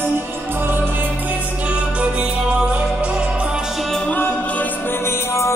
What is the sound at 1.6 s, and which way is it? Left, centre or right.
Music, right.